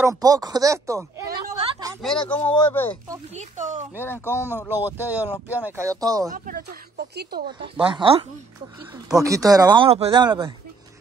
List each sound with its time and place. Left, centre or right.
0.0 s speech: centre
3.1 s speech: centre
4.0 s speech: centre
4.6 s speech: centre
6.3 s speech: right
7.7 s speech: centre